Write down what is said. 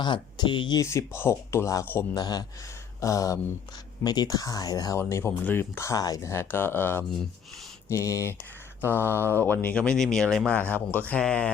หัสที่ 26 ตุลาคมนะฮะ ไม่ได้ถ่ายนะฮะวันนี้ผมลืมถ่ายนะฮะก็ นี่ก็วันนี้ก็ไม่ได้มีอะไรมากครับผมก็แค่